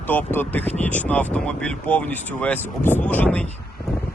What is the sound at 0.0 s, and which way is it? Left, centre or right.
Speech, centre.